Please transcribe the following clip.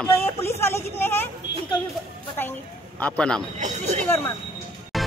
तो ये पुलिस वाले जितने हैं इनको भी बताएंगे। आपका नाम? सृष्टि वर्मा।